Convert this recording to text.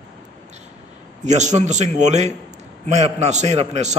यशवंत सिंह बोले, मैं अपना शेर अपने।